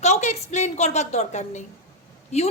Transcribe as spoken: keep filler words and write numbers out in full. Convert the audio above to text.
কাউকে এক্সপ্লেন করবার দরকার নেই।